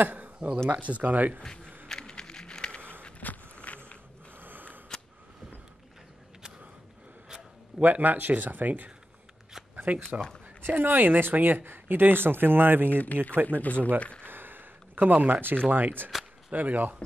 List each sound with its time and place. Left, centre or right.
0.0 s a sound: right
0.7 s speech: right
1.4 s speech: centre
1.9 s a sound: centre
3.2 s walk: left
4.4 s a sound: right
7.8 s speech: right
10.8 s speech: right
12.9 s speech: left
14.2 s a sound: right
15.7 s speech: right
16.5 s speech: right